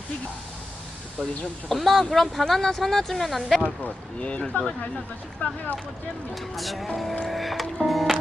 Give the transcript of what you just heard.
끝까지 헤엄쳐. 엄마, 그럼 바나나 사놔 주면 안 돼? 할것 같아. 예를 들어 식빵을 잘 사서 식빵 해갖고 잼 이렇게 발라서.